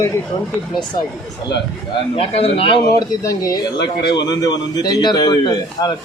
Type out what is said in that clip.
20+ ಆಗಿದೆ ಸರ್. ಅಲ್ಲ, ಈಗ ಯಾಕಂದ್ರೆ ನಾವು ನೋಡ್ತಿದ್ದಂಗೆ ಎಲ್ಲ ಕಡೆ ಒಂದೊಂದೇ ಒಂದೊಂದೇ ಟೆಂಡರ್ ತೆಗಿತಾ ಇದೀವಿ.